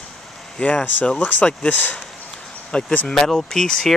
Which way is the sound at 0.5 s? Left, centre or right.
Left.